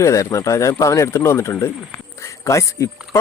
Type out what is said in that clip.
ചെയ്തായിരുന്നു കേട്ടോ. ഞാനിപ്പോൾ അവനെ എടുത്തുകൊണ്ട് വന്നിട്ടുണ്ട് ഗായ്സ്.